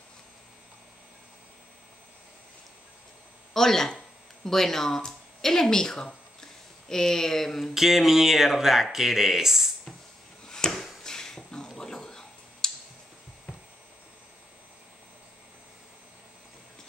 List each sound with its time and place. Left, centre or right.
3.5 s speech: centre
7.7 s speech: centre
10.4 s a sound: centre